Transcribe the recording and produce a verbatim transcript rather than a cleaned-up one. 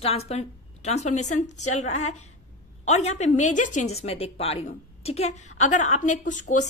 Transfer transformation चल रहा है और यहाँ पे मेजर चेंजेस मैं देख पा रही हूँ, ठीक है। अगर आपने कुछ कोशिश।